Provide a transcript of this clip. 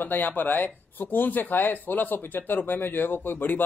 बंदा यहाँ पर आए, सुकून से खाए। 1675 रुपए में जो है वो कोई बड़ी बात।